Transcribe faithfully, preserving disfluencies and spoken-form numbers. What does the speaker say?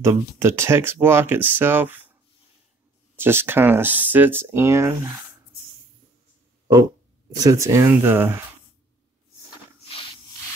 The, the text block itself just kinda sits in. Oh, sits in the